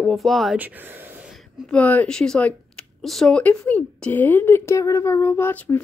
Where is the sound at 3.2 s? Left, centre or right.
Centre.